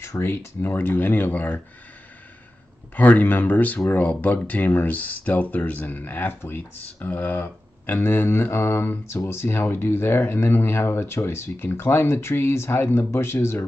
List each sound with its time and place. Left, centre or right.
0.2 s speech: left
3.0 s speech: left